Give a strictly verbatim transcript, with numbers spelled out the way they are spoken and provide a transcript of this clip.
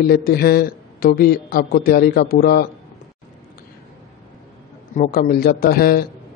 लेते हैं तो भी आपको तैयारी का पूरा मौका मिल जाता है।